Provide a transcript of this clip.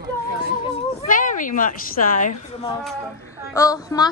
Very much so. Oh, my.